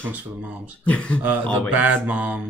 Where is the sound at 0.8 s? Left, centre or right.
Left.